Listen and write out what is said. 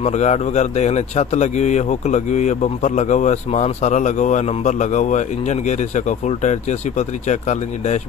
मरगाड़ वगैरह देख लें, छत लगी हुई है, हुक लगी हुई है, बम्पर लगा हुआ है, सामान सारा लगा हुआ है, नंबर लगा हुआ है, इंजन गियर इसका full tyre, chassis पतरी चेक कर लें जी, डैश।